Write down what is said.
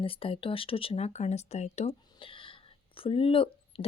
ಅನ್ನಿಸ್ತಾ ಇತ್ತು, ಅಷ್ಟು ಚೆನ್ನಾಗಿ ಕಾಣಿಸ್ತಾ ಇತ್ತು ಫುಲ್ಲು.